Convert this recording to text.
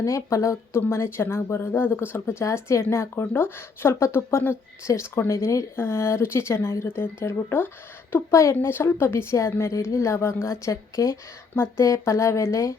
ಪಲಾವ್ ತುಂಬಾ ಚೆನ್ನಾಗಿ ಬರೋದು. ಅದಕ್ಕೂ ಸ್ವಲ್ಪ ಜಾಸ್ತಿ ಎಣ್ಣೆ ಹಾಕ್ಕೊಂಡು ಸ್ವಲ್ಪ ತುಪ್ಪನೂ ಸೇರಿಸ್ಕೊಂಡಿದ್ದೀನಿ, ರುಚಿ ಚೆನ್ನಾಗಿರುತ್ತೆ ಅಂತ ಹೇಳ್ಬಿಟ್ಟು. ತುಪ್ಪ ಎಣ್ಣೆ ಸ್ವಲ್ಪ ಬಿಸಿ ಆದಮೇಲೆ ಇಲ್ಲಿ ಲವಂಗ, ಚಕ್ಕೆ ಮತ್ತು ಪಲಾವ್ ಎಲೆ.